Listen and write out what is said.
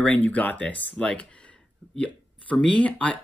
Rain, you got this. Like, for me,